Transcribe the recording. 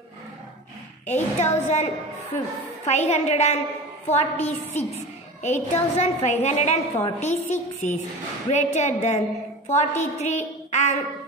8546. 8546 is greater than 43 and